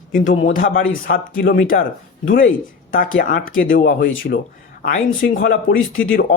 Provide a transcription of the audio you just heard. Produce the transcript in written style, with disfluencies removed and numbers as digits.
কিন্তু মোথাবাড়ির 7 কিলোমিটার দূরেই তাকে আটকে দেওয়া হয়েছিল। আইন শৃঙ্খলা পরিস্থিতির।